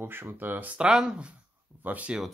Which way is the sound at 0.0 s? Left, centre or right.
Right.